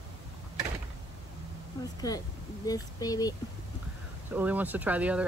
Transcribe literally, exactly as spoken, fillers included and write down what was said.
Let's cut this baby. So Uli wants to try the other.